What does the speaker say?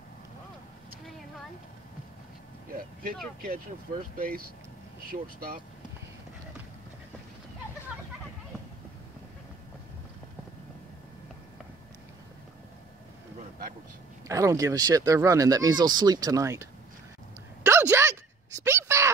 Can I run? Yeah, pitcher, catcher, first base, shortstop. They're running backwards. I don't give a shit. They're running. That means they'll sleep tonight. Go, Jack! Speed fast!